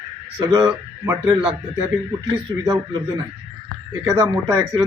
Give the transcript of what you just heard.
सगळं मटेरियल लागतं, त्यापैकी कुठलीच सुविधा उपलब्ध नाही. एखादा मोठा ॲक्सिडेंट.